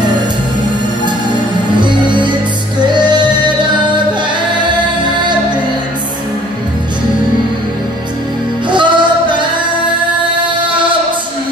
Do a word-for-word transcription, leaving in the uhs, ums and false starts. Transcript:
Instead of having sweet dreams about you.